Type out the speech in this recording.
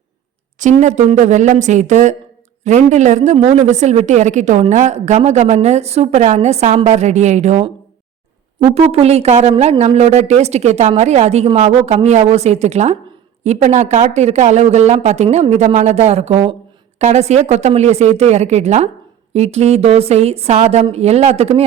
சின்ன துண்டு வெல்லம் சேர்த்து 2லேருந்து 3 விசில் விட்டு இறக்கிட்டோன்னா கம கமன்னு சூப்பரான சாம்பார் ரெடி ஆகிடும். உப்பு புளி காரம்லாம் நம்மளோட டேஸ்ட்டுக்கு ஏற்ற மாதிரி அதிகமாகவோ கம்மியாகவோ சேர்த்துக்கலாம். இப்போ நான் காட்டியிருக்க அளவுகள்லாம் பார்த்திங்கன்னா மிதமானதாக இருக்கும். கடைசியாக கொத்தமல்லியை சேர்த்து இறக்கிடலாம். இட்லி, தோசை, சாதம் எல்லாத்துக்குமே.